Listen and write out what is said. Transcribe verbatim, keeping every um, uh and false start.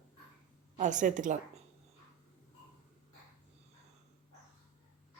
அதை சேர்த்துக்கலாம்.